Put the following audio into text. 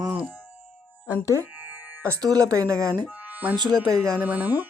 అంటే వస్తువులపైన కానీ మనుషులపై కానీ మనము.